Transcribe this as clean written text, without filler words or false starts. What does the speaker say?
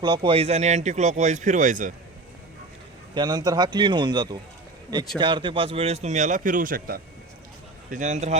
Clockwise आणि anti clockwise फिरवायचं. त्यानंतर हा क्लीन होऊन जातो. एक 4 ते 5 वेळेस तुम्ही याला फिरवू शकता. त्याच्यानंतर हा.